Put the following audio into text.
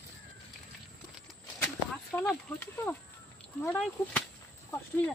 গাছপালা ভর্তি তো, খোলাটাই খুব কষ্ট হয়ে যাচ্ছে।